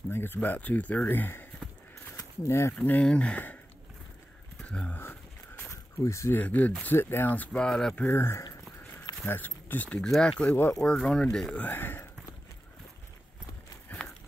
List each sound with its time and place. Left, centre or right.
0.1 s speech: left
2.4 s speech: left
2.7 s speech: centre
4.6 s speech: centre
5.7 s a sound: left
6.3 s speech: left
7.5 s speech: centre
8.0 s speech: left
9.9 s speech: centre
11.6 s speech: left
13.9 s a sound: left